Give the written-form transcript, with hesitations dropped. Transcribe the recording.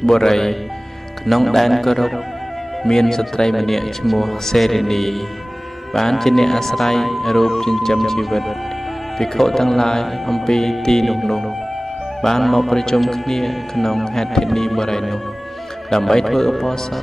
បុរីក្នុងដែនគរុមានស្ត្រីម្នាក់ឈ្មោះសេរីនី បានជាអ្នកអាស្រ័យរូបចិញ្ចឹមជីវិត។ ភិក្ខុទាំងឡាយអំពីទីនោះនោះបានមកប្រជុំគ្នាក្នុងហត្ថិនីបុរីនោះ ដើម្បីធ្វើឧបោសថ។